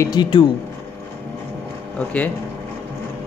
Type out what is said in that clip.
82. Okay.